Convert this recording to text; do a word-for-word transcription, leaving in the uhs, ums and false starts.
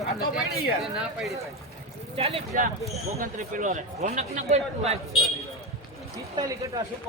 ચાલીસ ઓગણત્રીસ કિલો રે રોનક ના કોઈ પિસ્તાલીસ કટા.